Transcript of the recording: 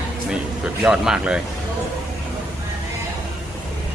นี่สุดยอดมากเลย